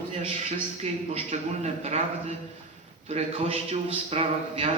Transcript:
Również wszystkie poszczególne prawdy, które Kościół w sprawach wiary.